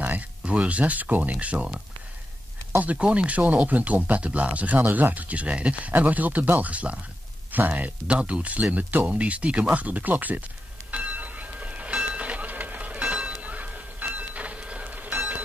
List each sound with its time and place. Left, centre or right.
0.0 s a sound: right
0.6 s speech: right
2.8 s speech: right
4.7 s speech: right
10.9 s bell: right
12.0 s train: right
13.5 s music: right